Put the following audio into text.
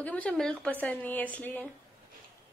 क्योंकि मुझे मिल्क पसंद नहीं है इसलिए।